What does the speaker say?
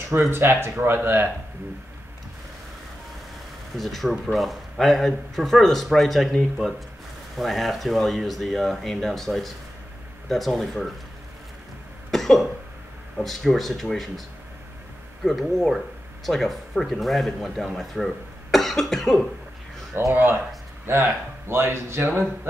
True tactic right there. He's a true pro. I prefer the spray technique, but when I have to, I'll use the aim down sights. But that's only for obscure situations. Good lord. It's like a freaking rabbit went down my throat. All right. Now, ladies and gentlemen,